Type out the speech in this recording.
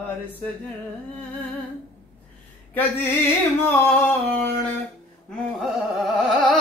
सजन कदी मोड़ मुहार।